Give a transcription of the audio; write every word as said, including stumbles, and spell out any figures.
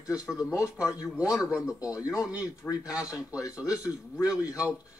This, for the most part, you want to run the ball. You don't need three passing plays. So this has really helped.